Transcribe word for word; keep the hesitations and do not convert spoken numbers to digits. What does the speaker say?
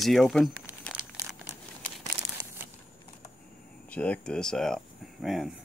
Easy open. Check this out. Man.